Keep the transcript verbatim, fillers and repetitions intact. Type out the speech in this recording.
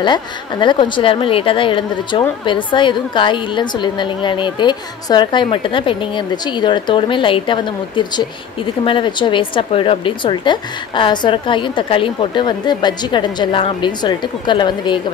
அதனால் கொஞ்சம் நேரமே லேட்டாக தான் எழுந்திரிச்சோம். பெருசாக எதுவும் காய் இல்லைன்னு சொல்லியிருந்தேன் இல்லைங்களா நேற்றே. சொரக்காய் மட்டும்தான் பெண்டிங் இருந்துச்சு. இதோட தோலுமே லைட்டாக வந்து முத்திருச்சு. இதுக்கு மேலே வச்சா வேஸ்ட்டாக போயிடும் அப்படின்னு சொல்லிட்டு சொரக்காயும் தக்காளியும் போட்டு வந்து பஜ்ஜி கடைஞ்சிடலாம் அப்படின்னு சொல்லிட்டு குக்கரில் வந்து வேக.